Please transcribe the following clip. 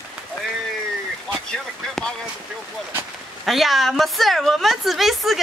哎，花钱了，快把俺都钓过来。哎呀，没事儿，我们姊妹四个。